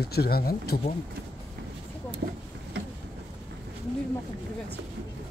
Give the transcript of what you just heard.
일주일에 한 두 번? 세 번. 돈 만큼 누려야지.